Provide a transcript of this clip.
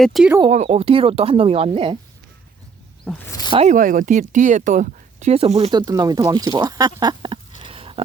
뒤로 또 한 놈이 왔네. 아이고 아이고, 뒤에 또 뒤에서 물을 떴던 놈이 도망치고.